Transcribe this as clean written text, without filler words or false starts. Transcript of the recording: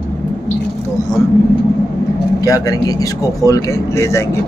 तो हम क्या करेंगे, इसको खोल के ले जाएंगे।